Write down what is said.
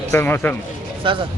Sir sir. Sir.